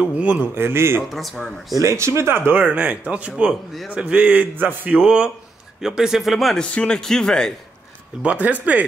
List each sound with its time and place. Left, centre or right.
0.0 s a man's voice: centre
0.6 s speech: right
1.0 s speech: centre
1.8 s speech: right
2.5 s a man's voice: centre
6.6 s a man's voice: centre
8.2 s a man's voice: centre